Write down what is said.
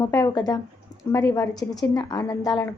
మోపావు కదా. మరి వారి చిన్న చిన్న ఆనందాలను.